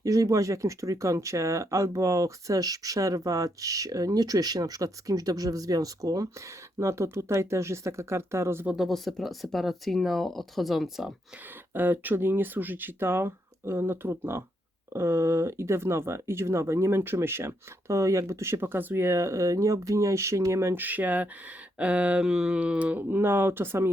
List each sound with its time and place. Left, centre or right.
0.0 s speech: right
6.7 s speech: right
8.7 s speech: centre
11.7 s speech: right
20.8 s speech: right